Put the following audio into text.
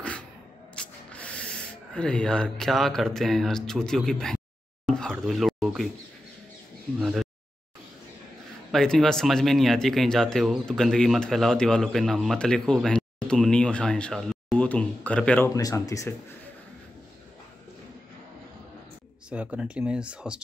अरे यार क्या करते हैं यार, चूतियों की बहन फाड़ दो लोगों की। भाई इतनी बात समझ में नहीं आती, कहीं जाते हो तो गंदगी मत फैलाओ, दीवारों पे नाम मत लिखो, बहन तुम नहीं हो शाहंशाह, हो तुम घर पे रहो अपने शांति से। सो करंटली मैं इस हॉस्टल।